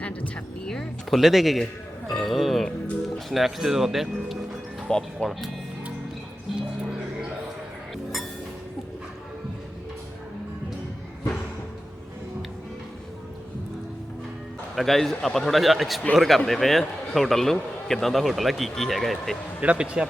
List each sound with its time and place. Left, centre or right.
0.0 s speech: left
0.7 s speech: centre
1.2 s speech: centre
4.9 s speech: centre
14.8 s speech: centre
19.6 s a man's voice: centre